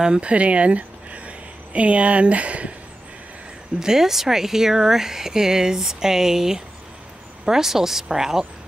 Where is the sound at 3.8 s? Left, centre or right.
Centre.